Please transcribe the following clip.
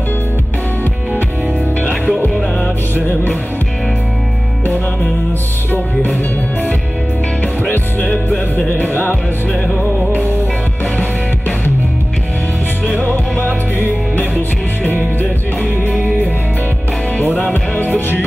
Ako oráč zem, ona nás orie. Presne, pevne, ale z nehou matky neposlušných detí. Ona nás drží.